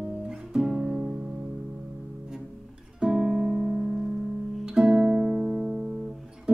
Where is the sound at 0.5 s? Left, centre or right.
Centre.